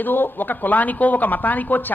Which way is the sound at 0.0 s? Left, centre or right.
Left.